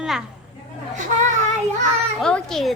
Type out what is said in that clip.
Hi, hi. Okay.